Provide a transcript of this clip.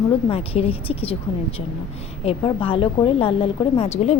হলুদ মাখিয়ে রেখেছি কিছুক্ষণের জন্য। এরপর ভালো করে লাল লাল করে মাছগুলো।